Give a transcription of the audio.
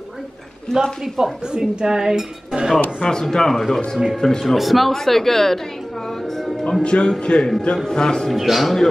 Lovely Boxing Day. Oh, pass them down. I got some finishing off. It smells so good. I'm joking. Don't pass them down. You're